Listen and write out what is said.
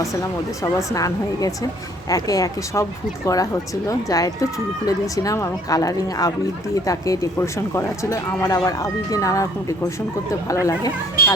বসালাম, ওদের সবার স্নান হয়ে গেছে। একে একে সব ভূত করা হচ্ছিলো। জায়ের তো চুল খুলে দিয়েছিলাম, আমার কালারিং আবির দিয়ে তাকে ডেকোরেশন করা ছিল। আমার আবার আবির দিয়ে নানা রকম ডেকোরেশন করতে ভালো লাগে।